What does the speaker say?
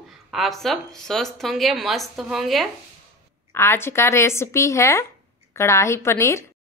आप सब स्वस्थ होंगे, मस्त होंगे। आज का रेसिपी है कढ़ाई पनीर।